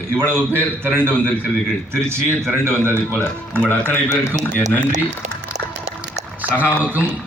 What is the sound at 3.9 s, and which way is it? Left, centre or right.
Speech, left.